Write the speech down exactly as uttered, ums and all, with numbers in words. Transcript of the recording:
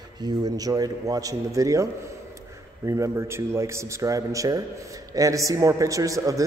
You enjoyed watching the video. Remember to like, subscribe, and share. And to see more pictures of this